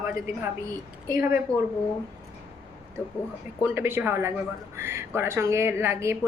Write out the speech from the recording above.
আবার যদি ভাবি এইভাবে পরবো তবুও হবে। কোনটা বেশি ভালো লাগবে বলো? গলার সঙ্গে লাগিয়ে।